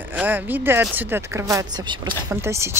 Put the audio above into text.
Виды отсюда открываются вообще просто фантастические.